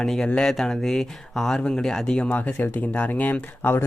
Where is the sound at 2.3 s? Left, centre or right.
Left.